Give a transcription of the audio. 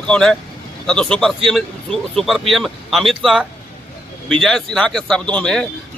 कौन है? तो super PM Amit Shah. Vijay Sinha के शब्दों में।